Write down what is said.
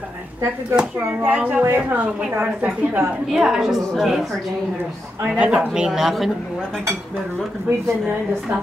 That could go for a long way home without a sippy cup. Yeah, I just gave her to her. I know. That don't mean nothing. I think he's better looking. We've been known to stop.